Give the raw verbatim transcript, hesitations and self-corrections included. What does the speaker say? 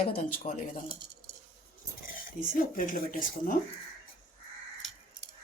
దంచుకోవాలి. ఈ విధంగా తీసి ఒక ప్లేట్లో పెట్టేసుకుందాం.